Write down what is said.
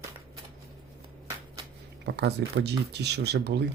Показує події ті, що вже були.